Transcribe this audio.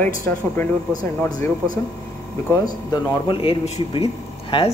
It starts from 21% and not 0%? Because the normal air which we breathe has